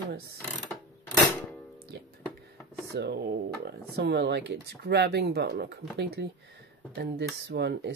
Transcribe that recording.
Was, yep. So somewhere like it's grabbing, but not completely. And this one is.